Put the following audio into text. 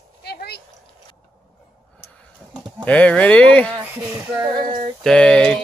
Okay, hurry. Okay, ready? Happy birthday.